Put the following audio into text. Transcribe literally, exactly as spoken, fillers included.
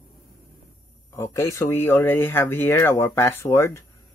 Okay, so we already have here our password.